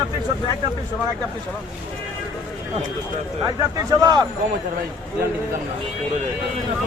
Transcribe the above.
300, একদম 300, একদম 300, একদম 300। কম হচ্ছে ভাই, গ্যারান্টি দিতাম না।